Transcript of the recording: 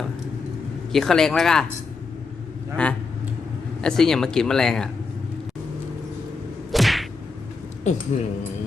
กิ๋นข้าวแลงแล้วก่ะ ฮะ แล้วซื้อหยังมากิ๋นเมื่อแลงอะ อื้อหื